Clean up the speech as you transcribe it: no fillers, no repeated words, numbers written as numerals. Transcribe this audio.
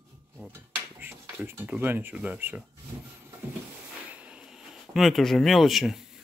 Вот. То есть ни туда, ни сюда, все. Ну, это уже мелочи.